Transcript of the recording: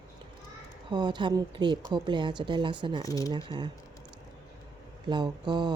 พอทำกลีบครบแล้วจะได้ลักษณะนี้นะคะ เราก็